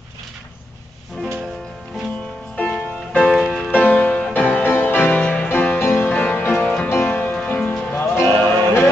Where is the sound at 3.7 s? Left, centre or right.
Left.